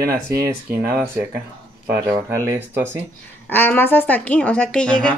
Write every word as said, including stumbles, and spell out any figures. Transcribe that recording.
Bien así esquinada hacia acá, para rebajarle esto así. Ah, más hasta aquí, o sea que llegue.